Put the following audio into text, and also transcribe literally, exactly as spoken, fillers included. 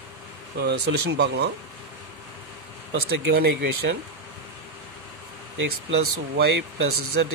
Solution பார்க்கலாம். First given equation x plus y plus z.